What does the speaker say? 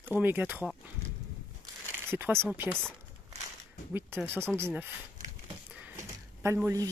Oméga 3. C'est 300 pièces. 8,79. Palmolive.